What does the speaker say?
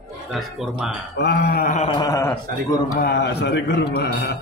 Das kurma. Wah, sari kurma, sari kurma.